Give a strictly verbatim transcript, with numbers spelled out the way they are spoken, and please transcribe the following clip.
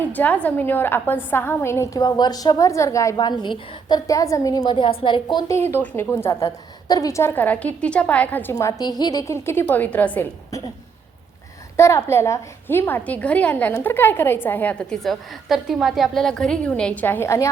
ज्या जमिनीवर आपण सहा महिने किंवा वर्षभर जर गाय बांधली तर त्या जमिनीमध्ये असणारे कोणतेही दोष निघून जातात. तर विचार करा की तिच्या पायाखालची माती ही देखील किती पवित्र असेल. तर आपल्याला ही माती घरी आणल्यानंतर काय करायचं आहे आता तिचं, तर ती माती आपल्याला घरी घेऊन यायची आहे आणि.